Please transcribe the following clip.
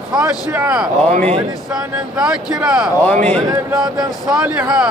Haşi'a. Amin. Ve lisanen zakira. Amin. Ve evladen saliha.